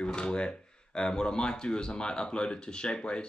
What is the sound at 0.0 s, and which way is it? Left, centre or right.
Speech, left.